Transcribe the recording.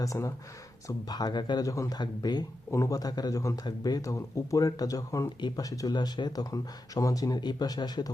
আছে না? সো ভাগ আকারে যখন থাকবে, অনুপাত আকারে যখন থাকবে, তখন উপরেরটা যখন এই পাশে চলে আসে, তখন সমান চিহ্নের এই পাশে আসে, তখন।